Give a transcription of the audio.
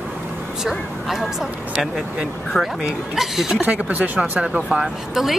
Sure, I hope so. And correct me, did you take a position on Senate Bill 5? The League.